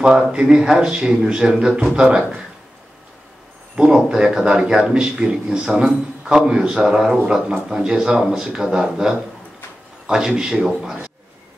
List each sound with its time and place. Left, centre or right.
0.3 s a man's voice: centre
3.7 s a man's voice: centre